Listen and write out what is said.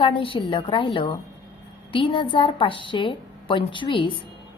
ठिकाणी शिल्लक राहिलं 3525.